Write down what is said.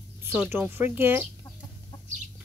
So don't forget.